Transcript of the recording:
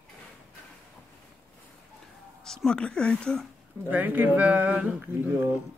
Smakelijk eten. Dankjewel. Jullie ook.